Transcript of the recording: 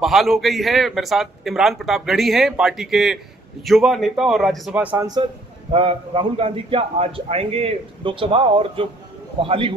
बहाल हो गई है। मेरे साथ इमरान प्रतापगढ़ी हैं, पार्टी के युवा नेता और राज्यसभा सांसद। राहुल गांधी क्या आज आएंगे लोकसभा और जो बहाली?